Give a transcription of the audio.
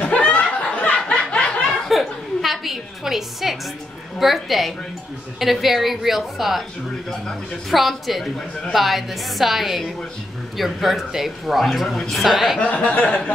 Happy 26th birthday in a very real thought, prompted by the sighing your birthday brought. Sighing?